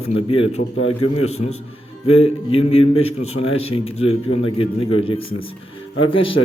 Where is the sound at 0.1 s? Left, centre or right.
Left.